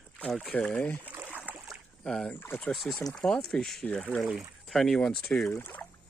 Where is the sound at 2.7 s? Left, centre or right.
Centre.